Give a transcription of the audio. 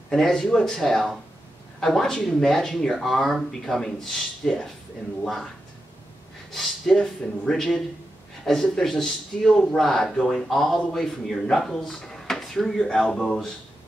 And as you exhale, I want you to imagine your arm becoming stiff and locked, stiff and rigid, as if there's a steel rod going all the way from your knuckles through your elbows.